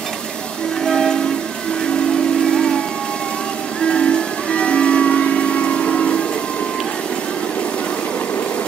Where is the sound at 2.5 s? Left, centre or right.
Centre.